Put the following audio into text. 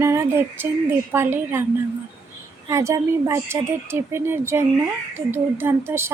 আপনারা দেখছেন দীপালি রান্নাঘর। আজ আমি বাচ্চাদের টিফিনের জন্য একটি দুর্দান্ত।